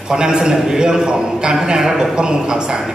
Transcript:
ขอนำเสนอในเรื่องของการพัฒนาระบบข้อมูลข่าวสารใน